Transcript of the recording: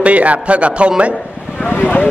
ពីអាធិកអាធំហ៎។